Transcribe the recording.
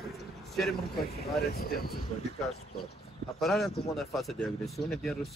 Cerem în continuare asistență, logică, ajutor. Apărarea comună față de agresiune din Rusia.